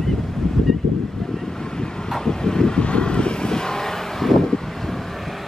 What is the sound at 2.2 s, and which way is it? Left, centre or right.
Vehicle, left.